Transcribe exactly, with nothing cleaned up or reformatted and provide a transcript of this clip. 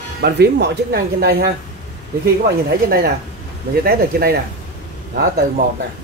Bàn phím mọi chức năng trên đây ha. Thì khi các bạn nhìn thấy trên đây nè, mình sẽ test được trên đây nè. Đó, từ một nè.